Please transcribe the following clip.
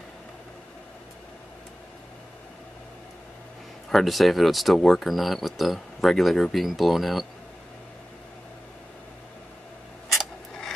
Hard to say if it would still work or not with the regulator being blown out.